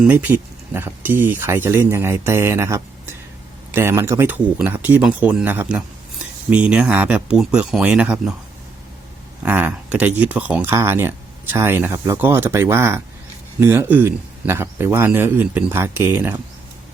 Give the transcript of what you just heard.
ไม่ผิดนะครับ ที่ใครจะเล่นยังไงแต่นะครับ แต่มันก็ไม่ถูกนะครับ ที่บางคนนะครับเนาะ มีเนื้อหาแบบปูนเปลือกหอยนะครับเนาะ ก็จะยึดว่าของข้าเนี่ยใช่นะครับ แล้วก็จะไปว่า เนื้ออื่นนะครับ ไปว่าเนื้ออื่นเป็นพาเกนะครับ